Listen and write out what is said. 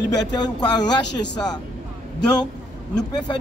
Libèté, ou ka raché sa. Donk, nou pé fè